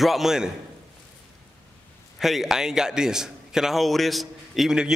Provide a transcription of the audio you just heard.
Drop money. Hey, I ain't got this. Can I hold this? Even if you